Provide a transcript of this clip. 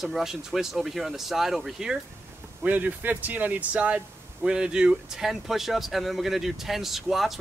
Some Russian twists over here on the side over here. We're gonna do 15 on each side. We're gonna do 10 push-ups, and then we're gonna do 10 squats.